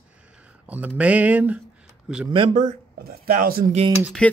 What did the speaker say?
on the man who's a member of the 1,000 Games Pit.